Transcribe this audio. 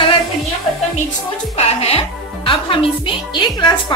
धनिया पत्ता मिक्स हो चुका है। अब हम इसमें 1 गिलास।